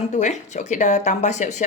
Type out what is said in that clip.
Tu eh. Cok Kek dah tambah siap-siap.